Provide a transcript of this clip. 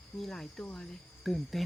มีหลายตัวเลย ตื่นเต้น